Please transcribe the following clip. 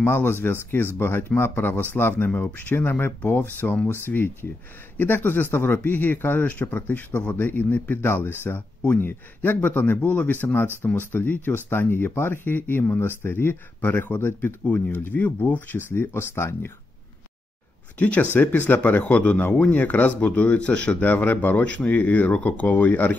Мало зв'язки з багатьма православними общинами по всьому світі. І дехто зі Ставропігії каже, що практично вони і не піддалися унії. Як би то не було, в 18 столітті останні єпархії і монастирі переходять під унію. Львів був в числі останніх. В ті часи після переходу на унію якраз будуються шедеври барочної і рококової архітектури.